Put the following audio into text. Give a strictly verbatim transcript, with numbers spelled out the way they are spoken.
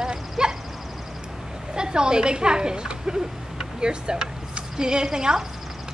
Yep. That's all in the big package. You're so nice. Do you need anything else?